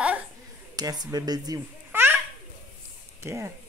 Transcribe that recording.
Quer esse bebezinho? Quer?